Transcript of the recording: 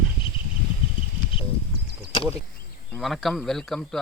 வணக்கம், welcome to.